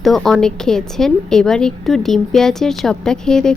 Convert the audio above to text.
তো অনেক খেয়েছেন, এবার একটু ডিম পেঁয়াজের চপটা খেয়ে দেখুন।